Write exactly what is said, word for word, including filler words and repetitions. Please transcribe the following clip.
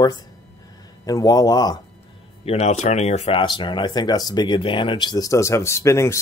And voila, you're now turning your fastener. And I think that's the big advantage. This does have a spinning